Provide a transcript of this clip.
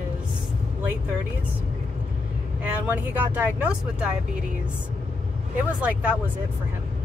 His late 30s. And when he got diagnosed with diabetes, it was like that was it for him.